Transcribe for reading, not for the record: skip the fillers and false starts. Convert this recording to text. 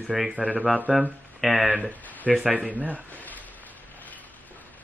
Very excited about them, and they're size 8.5.